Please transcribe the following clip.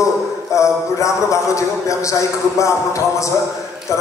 राम्रो भएको थियो, व्यावसायिक रूपमा आफ्नो ठाउँमा छ। तर।